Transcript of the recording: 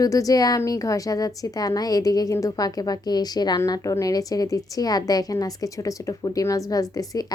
শুধু যে আমি ঘর সাজাচ্ছি তা না, এদিকে কিন্তু ফাঁকে ফাঁকে এসে রান্নাটাও নেড়ে চেড়ে দিচ্ছি। আর দেখেন আজকে ছোট ছোট পুঁটি মাছ ভাজতেছি।